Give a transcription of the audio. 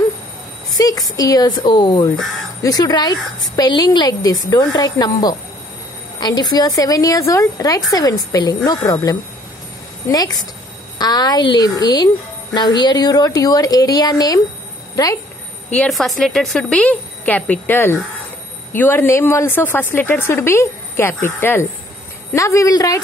6 years old. You should write spelling like this. Don't write number. And if you are 7 years old, write 7 spelling. No problem. Next, I live in. Now here you wrote your area name, right? Here first letter should be capital. Your name also first letter should be capital. Now we will write